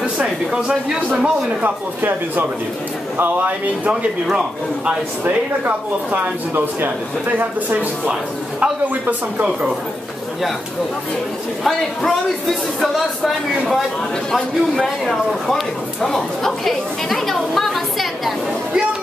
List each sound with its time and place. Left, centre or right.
0.5 s a man's voice: centre
1.6 s speech: right
3.9 s a man's voice: centre
5.7 s speech: right
11.6 s speech: centre
15.0 s speech: centre
16.6 s a sound: centre